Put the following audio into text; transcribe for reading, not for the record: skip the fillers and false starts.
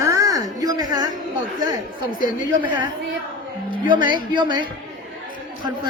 ยั่วไหมคะ บอกด้วยส่งเสียงยั่วไหมคะ ยั่วไหมยั่วไหม confirm.